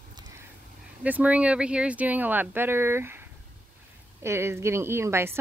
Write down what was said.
This moringa over here is doing a lot better. It is getting eaten by so